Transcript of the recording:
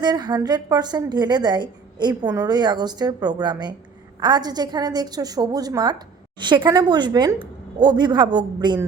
100% ঢেলে দেয় এই 15ই আগস্টের প্রোগ্রামে। আজ যেখানে দেখছো সবুজ মাঠ, সেখানে বসবেন অভিভাবকবৃন্দ।